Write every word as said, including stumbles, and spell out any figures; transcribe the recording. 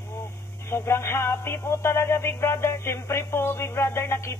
Sobrang happy po talaga, Big Brother. Siyempre po, Big Brother, nakita